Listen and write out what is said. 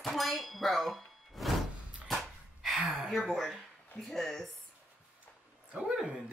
Point, bro, you're bored because I wouldn't even.